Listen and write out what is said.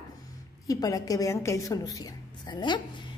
Y para que vean que hay solución, ¿sale?